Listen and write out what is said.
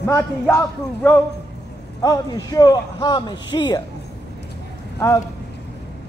Matityahu wrote of Yeshua HaMashiach. Of